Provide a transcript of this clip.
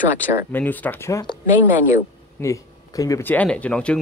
Structure. Menu structure. Main menu. នេះឃើញវាបញ្ជាក់នេះចំណងជើង។